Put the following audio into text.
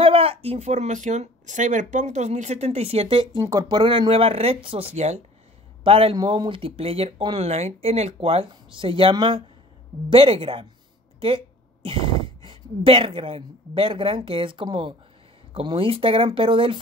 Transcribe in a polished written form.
Nueva información, Cyberpunk 2077 incorpora una nueva red social para el modo multiplayer online, en el cual se llama Bergram, que Bergram, que es como Instagram, pero del